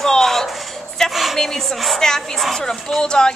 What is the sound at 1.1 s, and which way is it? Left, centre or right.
Speech, centre.